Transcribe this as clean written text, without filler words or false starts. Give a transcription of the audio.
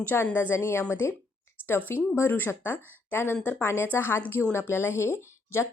तुमच्या अंदाजाने यामध्ये स्टफिंग भरू शकता. त्यानंतर पाण्याचा हात घेऊन आपल्याला हे ज्या